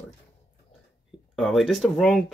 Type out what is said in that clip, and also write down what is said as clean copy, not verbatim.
Oh wait, this is the wrong.